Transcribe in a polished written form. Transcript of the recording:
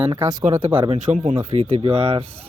কাজ করাতে পারবেন সম্পূর্ণ ফ্রিতে ভিউয়ার্স।